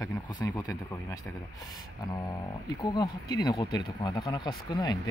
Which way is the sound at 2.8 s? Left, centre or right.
Centre.